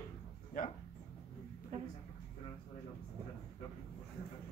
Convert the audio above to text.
¿Ya?